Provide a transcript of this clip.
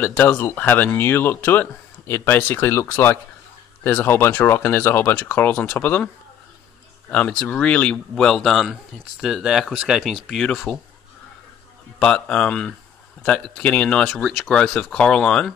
It does have a new look to it. It basically looks like there's a whole bunch of rock and there's a whole bunch of corals on top of them. It's really well done. The aquascaping is beautiful, but that getting a nice rich growth of coralline.